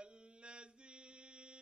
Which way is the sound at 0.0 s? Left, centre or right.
Right.